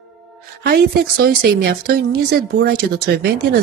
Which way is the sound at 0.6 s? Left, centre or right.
Right.